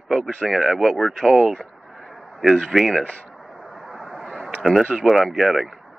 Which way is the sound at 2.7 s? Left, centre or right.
Centre.